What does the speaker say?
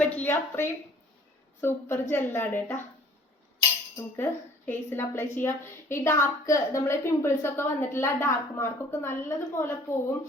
പറ്റില്ല, അത്രയും സൂപ്പർ ജെല്ലാണ് കേട്ടാ. നമുക്ക് ഫേസിൽ അപ്ലൈ ചെയ്യാം. ഈ ഡാർക്ക് നമ്മൾ പിമ്പിൾസ് ഒക്കെ വന്നിട്ടുള്ള ഡാർക്ക് മാർക്കൊക്കെ നല്ലതുപോലെ പോവും.